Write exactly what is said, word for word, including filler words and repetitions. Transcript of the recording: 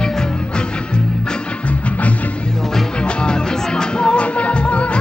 You know, you know, artist man,